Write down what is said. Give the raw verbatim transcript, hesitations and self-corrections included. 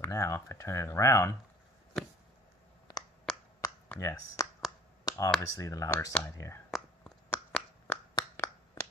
Now, if I turn it around, yes, obviously the louder side here.